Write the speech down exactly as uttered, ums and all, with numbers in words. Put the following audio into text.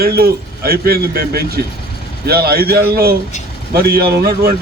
ఏళ్ళు అయిపోయింది మేము పెంచి. ఇవాళ ఐదేళ్లలో మరి ఇవాళ ఉన్నటువంటి.